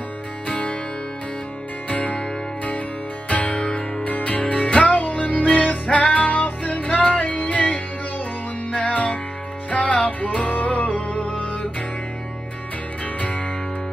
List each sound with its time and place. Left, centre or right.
0.5 s music: left
1.9 s music: left
5.0 s music: left
10.4 s music: left
13.0 s music: left